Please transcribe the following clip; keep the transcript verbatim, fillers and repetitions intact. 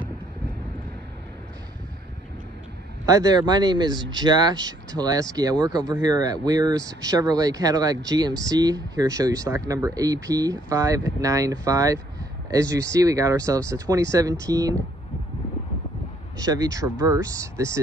Hi there, my name is Josh Talasky. I work over here at Weir's Chevrolet Cadillac G M C. Here to show you stock number A P five nine five. As you see, we got ourselves a twenty seventeen Chevy Traverse. This is